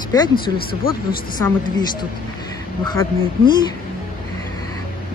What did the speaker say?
В пятницу или в субботу, потому что самый движ тут в выходные дни.